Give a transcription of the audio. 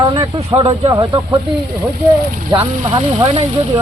কারণে একটু শর্ট হয়েছে, হয়তো ক্ষতি হয়েছে, যানহানি হয় নাই যদিও।